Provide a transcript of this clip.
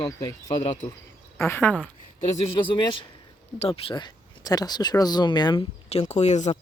Kątnej, kwadratu. Aha, Teraz już rozumiesz? Dobrze. Teraz już rozumiem. Dziękuję za